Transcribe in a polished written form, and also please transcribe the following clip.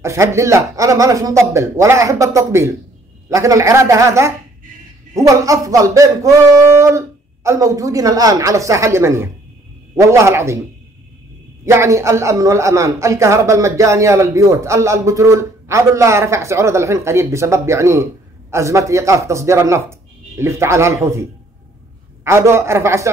أشهد لله أنا ما أناش مطبل ولا أحب التطبيل، لكن العرادة هذا هو الأفضل بين كل الموجودين الآن على الساحة اليمنية، والله العظيم. يعني الأمن والأمان، الكهرباء المجانية للبيوت، البترول عاد الله رفع سعره الحين قريب بسبب يعني أزمة إيقاف تصدير النفط اللي افتعلها الحوثي، عادوا رفع السعر.